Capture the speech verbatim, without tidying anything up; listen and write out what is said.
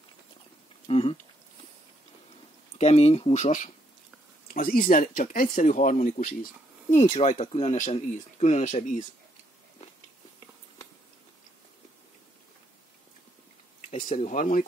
Uh-huh. Kemény, húsos. Az ízzel csak egyszerű harmonikus íz. Nincs rajta különösen íz, különösebb íz. Egyszerű harmonikus.